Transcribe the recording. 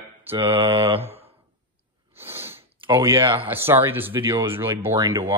Oh yeah, I'm sorry this video is really boring to watch.